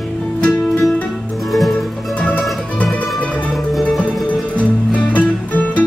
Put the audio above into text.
(no speech)